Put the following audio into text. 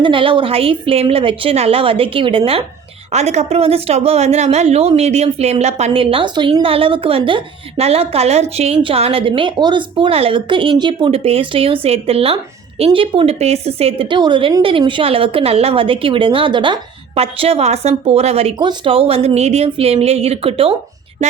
நல்லா ஒரு ஹை ஃப்ளேமில் வச்சு நல்லா வதக்கி விடுங்க. அதுக்கப்புறம் வந்து ஸ்டவ்வை வந்து நம்ம லோ மீடியம் ஃப்ளேமில் பண்ணிடலாம். ஸோ இந்த அளவுக்கு வந்து நல்லா கலர் சேஞ்ச் ஆனதுமே ஒரு ஸ்பூன் அளவுக்கு இஞ்சி பூண்டு பேஸ்ட்டையும் சேர்த்துடலாம். இஞ்சி பூண்டு பேஸ்ட்டு சேர்த்துட்டு ஒரு 2 நிமிஷம் அளவுக்கு நல்லா வதக்கி விடுங்க. அதோட பச்சை வாசம் போகிற வரைக்கும் ஸ்டவ் வந்து மீடியம் ஃப்ளேம்லேயே இருக்கட்டும்.